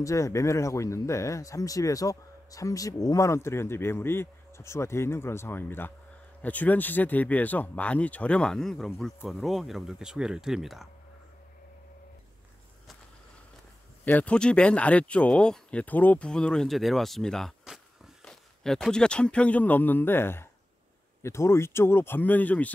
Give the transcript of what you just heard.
현재 매매를 하고 있는데 30에서 35만 원대로 현재 매물이 접수가 되어 있는 그런 상황입니다. 주변 시세 대비해서 많이 저렴한 그런 물건으로 여러분들께 소개를 드립니다. 예, 토지 맨 아래쪽 도로 부분으로 현재 내려왔습니다. 예, 토지가 1000평이 좀 넘는데 도로 위쪽으로 법면이 좀 있어.